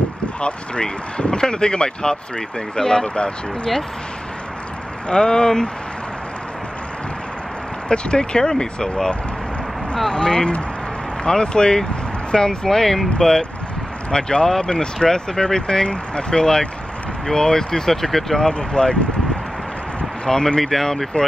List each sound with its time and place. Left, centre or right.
0.4 s speech: left
1.3 s speech: left
5.1 s speech: left
7.9 s speech: left
10.1 s speech: left; by 13.4 s centre
14.1 s speech: left; by 18.5 s centre
18.7 s speech: left
20.2 s speech: left
20.6 s speech: centre